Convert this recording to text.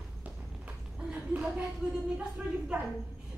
Она предлагает выгодные гастроли в Дании.